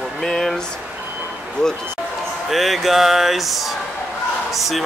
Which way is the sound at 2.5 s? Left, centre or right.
Centre.